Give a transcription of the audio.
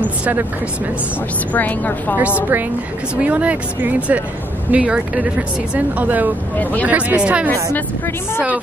Instead of Christmas. Or spring or fall. Or spring, because we want to experience it, New York, at a different season, although Christmas time is Christmas pretty so